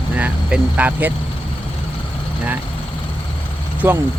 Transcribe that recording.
นะเป็นตาเพชร นะ ช่วง